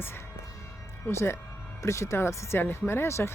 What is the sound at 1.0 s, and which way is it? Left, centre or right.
Speech, left.